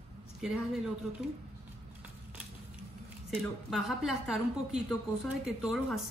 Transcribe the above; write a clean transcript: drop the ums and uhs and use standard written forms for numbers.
Si quieres, hazle el otro tú. Se lo vas a aplastar un poquito, cosa de que todos los